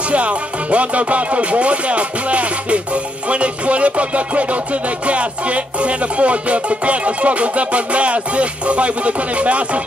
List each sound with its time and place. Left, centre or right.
0.1 s music: right